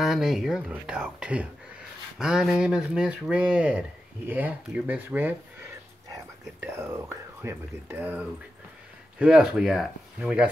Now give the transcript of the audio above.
My name, you're a little dog too. My name is Miss Red. Yeah, you're Miss Red? Have a good dog. Have a good dog. Who else we got? Then we got